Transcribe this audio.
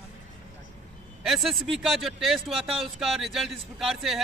SSB का जो test हुआ था उसका रिजल्ट इस प्रकार से है।